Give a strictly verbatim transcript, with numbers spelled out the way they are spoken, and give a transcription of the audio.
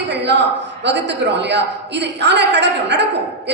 ஆசைகள்லாம் வகுத்துக்கிறோம் இல்லையா? இது ஆனா கிடைக்கும், நடக்கும்.